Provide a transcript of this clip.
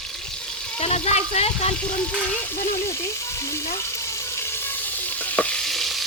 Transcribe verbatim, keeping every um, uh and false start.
त्याला जायचंय. काल पुरणपोळी बनवली होती म्हणलं.